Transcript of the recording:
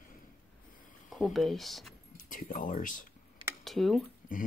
Cool base. $2. 2?